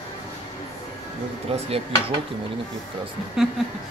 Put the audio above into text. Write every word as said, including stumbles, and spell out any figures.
В этот раз я пью желтый, Марина пьет красный.